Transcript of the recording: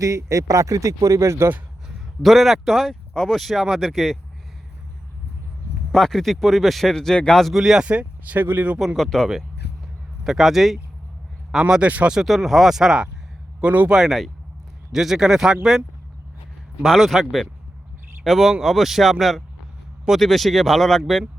এই প্রাকৃতিক পরিবেশ ধরে রাখতে হয়, অবশ্যই আমাদেরকে প্রাকৃতিক পরিবেশের যে গাছগুলি আছে সেগুলি রোপণ করতে হবে। তো কাজেই আমাদের সচেতন হওয়া ছাড়া কোনো উপায় নাই। যে যেখানে থাকবেন ভালো থাকবেন এবং অবশ্যই আপনার প্রতিবেশীকে ভালো রাখবেন।